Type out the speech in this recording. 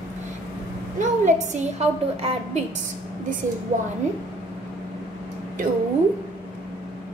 Now let's see how to add beads. This is 1, 2,